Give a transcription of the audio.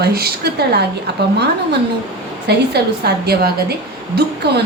ಬಹಿಷ್ಕೃತಳಾಗಿ ಅಪಮಾನವನ್ನು ಸಹಿಸಲು ಸಾಧ್ಯವಾಗದೆ ದುಃಖವನ್ನು.